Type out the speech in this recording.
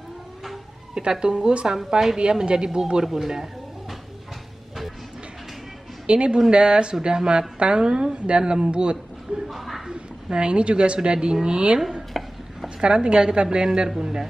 Kita tunggu sampai dia menjadi bubur, Bunda. Ini Bunda sudah matang dan lembut. Nah, ini juga sudah dingin. Sekarang tinggal kita blender, Bunda.